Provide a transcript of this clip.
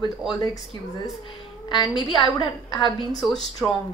With all the excuses, and maybe I would have been so strong.